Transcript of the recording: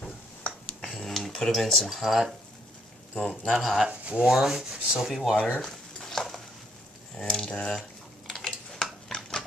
And put them in some hot, well, not hot, warm, soapy water. And